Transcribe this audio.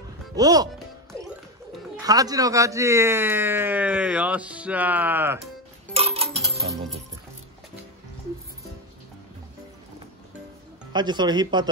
お、ハチの勝ち。よっしゃー。3本取って。ハチ、それ引っ張った。